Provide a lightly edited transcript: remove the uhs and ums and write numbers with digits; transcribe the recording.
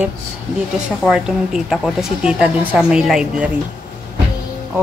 Dito sa kwarto ng tita ko, tapos si tita dun sa may library.